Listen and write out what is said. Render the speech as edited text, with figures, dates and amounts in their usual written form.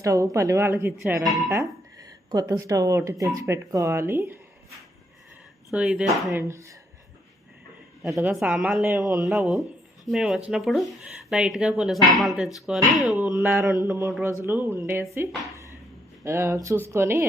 Stove పని వాళ్ళకి ఇచ్చాడంట. కొత్త స్టవ్ ఒకటి తెచ్చిపెట్టుకోవాలి. సో ఇదే ఫ్రెండ్స్, పెద్దగా సామాన్లు ఏమి ఉండవు. మేము వచ్చినప్పుడు లైట్గా కొన్ని సామాన్లు తెచ్చుకొని ఉన్న 2-3 రోజులు ఉండేసి చూసుకొని.